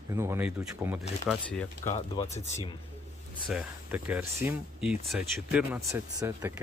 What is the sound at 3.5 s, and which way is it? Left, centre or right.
Speech, centre.